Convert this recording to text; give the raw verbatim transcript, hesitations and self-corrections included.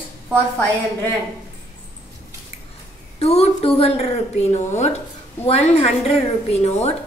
For five hundred, two two hundred rupee note, one hundred rupee note.